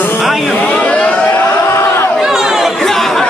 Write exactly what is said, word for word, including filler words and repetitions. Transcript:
I am.